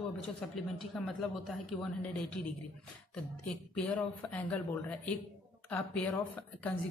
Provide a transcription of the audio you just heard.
बच्चों सप्लीमेंट्री का मतलब होता है कि 180 डिग्री। तो एक pair of angle बोल रहा है, एक pair of.